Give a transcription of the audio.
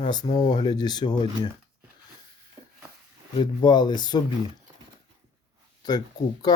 У нас на огляді сьогодні придбали собі таку.